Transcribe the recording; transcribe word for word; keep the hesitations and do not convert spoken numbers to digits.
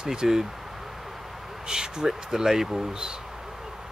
Need to strip the labels.